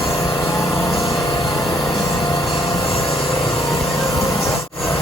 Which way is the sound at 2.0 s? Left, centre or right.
Centre.